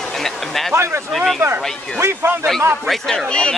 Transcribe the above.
And imagine living right here. We found the map right there.